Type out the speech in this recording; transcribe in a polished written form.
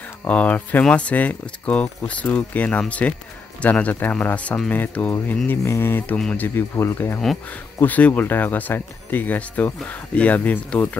और फेमस है, उसको कुसु के नाम से जाना जाता है हमारा असम में। तो हिंदी में तो मुझे भी भूल गया हूँ, कुसु ही बोलता है होगा शायद, ठीक है। तो ये अभी तोड़।